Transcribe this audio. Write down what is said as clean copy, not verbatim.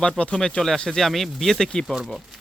আবার প্রথমে চলে আসে যে আমি বিয়েতে কি পরব।